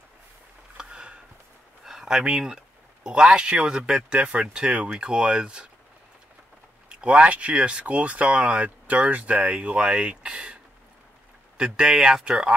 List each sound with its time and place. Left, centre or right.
0.7 s a sound: centre
1.9 s speech: centre
6.9 s speech: centre